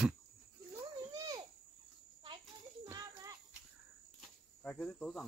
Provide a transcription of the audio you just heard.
Kai ke to zang.